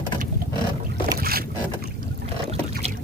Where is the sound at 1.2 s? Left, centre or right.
Right.